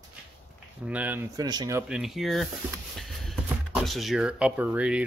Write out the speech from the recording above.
And then finishing up in here, this is your upper radiator.